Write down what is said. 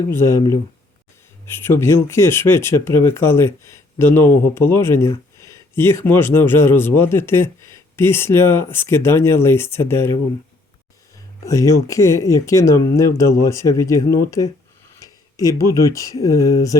В землю. Щоб гілки швидше привикали до нового положення, їх можна вже розводити після скидання листя деревом. А гілки, які нам не вдалося відігнути і будуть.